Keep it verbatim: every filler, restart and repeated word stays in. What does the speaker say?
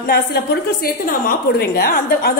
நான் சில பொருட்கள் சேர்த்து நான் மா போடுவேங்க. அந்த அந்த.